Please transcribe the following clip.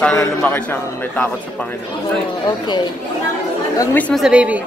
Sana lumaki siyang may takot sa Panginoon. Oh, okay. Ang wish mo sa baby?